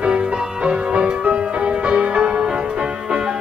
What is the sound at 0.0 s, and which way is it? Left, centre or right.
Music, right.